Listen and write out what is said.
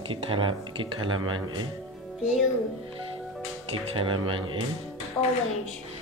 Ke colour mang e? Blue. Ke colour mang e? Orange.